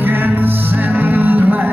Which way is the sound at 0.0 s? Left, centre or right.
Right.